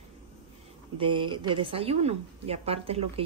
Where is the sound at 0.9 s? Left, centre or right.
Centre.